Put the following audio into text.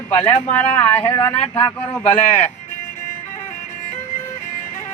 ભલે મારા આહેડાના ઠાકોરો ભલે.